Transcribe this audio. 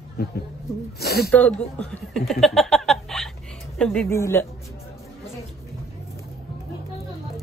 Nagtago. Nandidila.